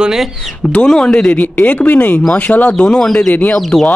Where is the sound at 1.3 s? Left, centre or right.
Left.